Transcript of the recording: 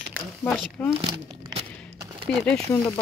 Başka? Bir de şunu da.